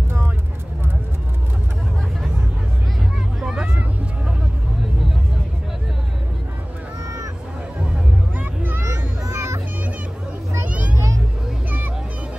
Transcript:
Non, il faut. En bas, c'est beaucoup trop long.